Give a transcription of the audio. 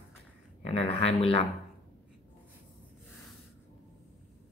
Cái này là 25.